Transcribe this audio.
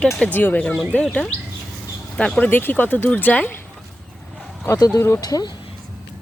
একটা জিও ব্যাগের মধ্যে ওটা। তারপরে দেখি কত দূর যায়, কত দূর ওঠে।